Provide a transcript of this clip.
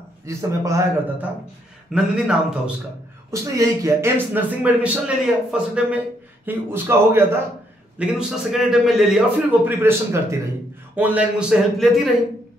जिससे मैं पढ़ाया करता था, नंदिनी नाम था उसका, उसने यही किया, एम्स नर्सिंग में एडमिशन ले लिया। फर्स्ट अटेम्प्ट में ही उसका हो गया था, लेकिन उसने सेकंड अटेम्प्ट में ले लिया और फिर वो प्रिपरेशन करती रही, ऑनलाइन मुझसे हेल्प लेती रही।